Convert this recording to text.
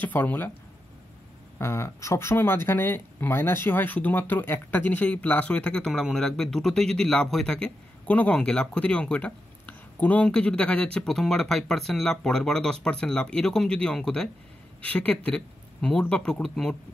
Formula সবসময় মাঝখানে মাইনাসই হয়, শুধুমাত্র একটা জিনিসেই প্লাস হয়ে থাকে, তোমরা মনে রাখবে। দুটোতেই যদি লাভ হয়ে থাকে, কোনো অঙ্কে লাভ ক্ষতির অঙ্ক এটা, কোনো অঙ্কে যদি দেখা যাচ্ছে প্রথমবারে 5% লাভ, পরের বারে 10% লাভ, এরকম যদি অঙ্ক দেয়, সেক্ষেত্রে মোট বা প্রকৃত মোট।